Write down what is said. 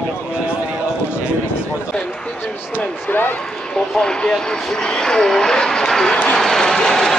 50 000 mennesker her, og Falkheten flyr over.